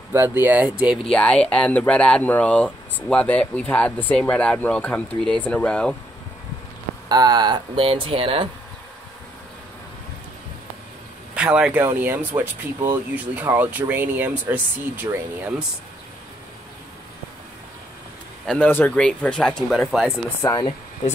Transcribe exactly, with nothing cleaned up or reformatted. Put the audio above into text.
Buddleia davidii, and the Red Admiral, love it. We've had the same Red Admiral come three days in a row. Uh, Lantana. Pelargoniums, which people usually call geraniums or seed geraniums. And those are great for attracting butterflies in the sun. There's